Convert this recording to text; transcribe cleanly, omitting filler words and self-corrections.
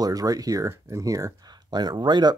Right here and here. Line it right up.